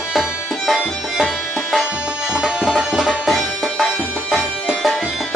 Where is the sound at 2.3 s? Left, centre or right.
Centre.